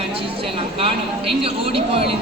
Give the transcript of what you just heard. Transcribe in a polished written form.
சிரிச்செல்லாம் காணும், எங்க ஓடி போய்.